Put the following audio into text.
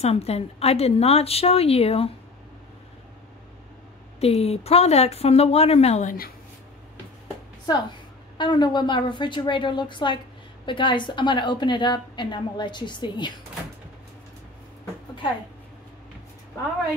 Something. I did not show you the product from the watermelon. So, I don't know what my refrigerator looks like, but guys, I'm going to open it up and I'm going to let you see. Okay. All right.